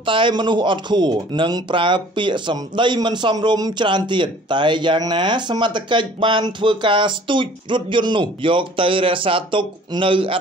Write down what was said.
តែមនុស្សអត់ខួរនិងប្រើពាក្យសម្ដីមិនសមរម្យច្រើនទៀត។ តែយ៉ាងណាសមត្ថកិច្ចបានធ្វើការស្ទូចរថយន្តនោះយកទៅរក្សាទុកនៅអ